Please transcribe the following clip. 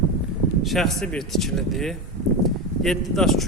Şəxsi bir tikilidir. 7 daş.